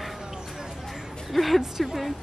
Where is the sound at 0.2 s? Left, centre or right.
Centre.